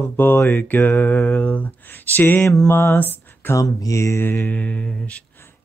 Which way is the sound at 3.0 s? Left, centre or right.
Left.